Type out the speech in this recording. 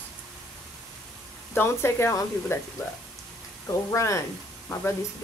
Don't take it out on people that you love. Go run. My brother used to